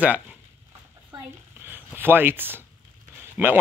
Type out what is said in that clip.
That? Flight. Flights. You might